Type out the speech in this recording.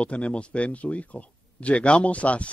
Tenemos fe en su Hijo. Llegamos a